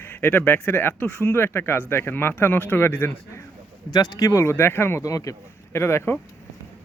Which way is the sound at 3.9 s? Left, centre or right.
Left.